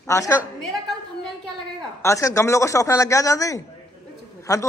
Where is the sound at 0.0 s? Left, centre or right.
Centre.